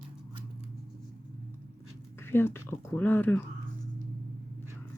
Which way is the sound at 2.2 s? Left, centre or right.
Centre.